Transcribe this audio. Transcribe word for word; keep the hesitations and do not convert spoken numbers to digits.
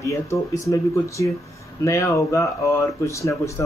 है, तो इसमें भी कुछ नया होगा और कुछ ना कुछ तो।